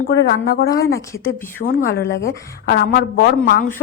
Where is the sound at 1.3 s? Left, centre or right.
Centre.